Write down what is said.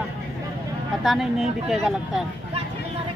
पता नहीं, नहीं बिकेगा लगता है।